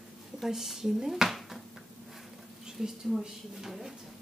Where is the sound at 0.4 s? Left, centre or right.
Centre.